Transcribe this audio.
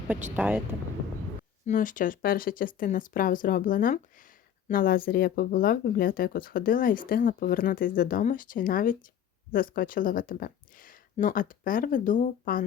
Почитаєте. Ну що ж, перша частина справ зроблена. На лазері я побула, в бібліотеку сходила і встигла повернутися додому, ще й навіть заскочила в АТБ. Ну, а тепер веду пану.